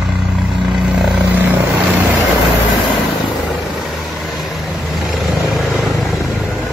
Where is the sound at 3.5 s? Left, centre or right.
Centre.